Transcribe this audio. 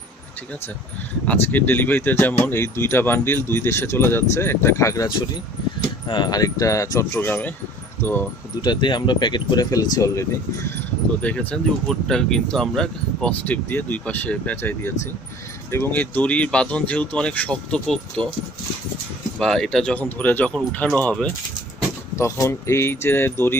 ঠিক আছে। আজকের ডেলিভারিতে যেমন এই দুইটা বান্ডিল দুই দেশে চলে যাচ্ছে, একটা খাগড়াছড়ি আরেকটা চট্টগ্রামে। তো দুটাতেই আমরা প্যাকেট করে ফেলেছি অলরেডি। তো দেখেছেন যে উপরটা কিন্তু আমরা কস্টেপ দিয়ে দুই পাশে পেঁচাই দিয়েছি। এবং এই দড়ির বাঁধন যেহেতু অনেক শক্তপোক্ত, বা এটা যখন ধরে যখন উঠানো হবে তখন এই যে দড়ি।